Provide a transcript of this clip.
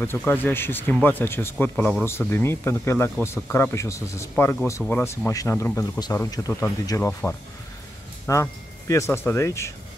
Aveți ocazia și schimbați acest cod pe la vreo 100.000, pentru că el dacă o să crape și o să se spargă, o să vă lase mașina în drum pentru că o să arunce tot antigelul afară. Da? Piesa asta de aici.